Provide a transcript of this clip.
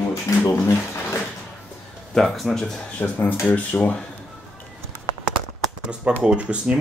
Очень удобный. Так, значит, сейчас, наверное, скорее всего, распаковочку сниму.